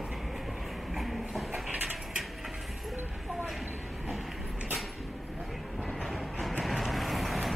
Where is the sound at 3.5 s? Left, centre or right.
Centre.